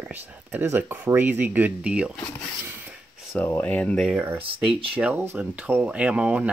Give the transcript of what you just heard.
That is a crazy good deal. So, and there are state shells and Tulammo